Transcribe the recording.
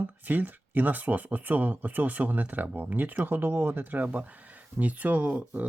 Фільтр і насос. Оцього всього не треба вам. Ні трьохходового не треба, ні цього.